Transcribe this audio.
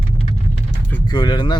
Türk köylerinden.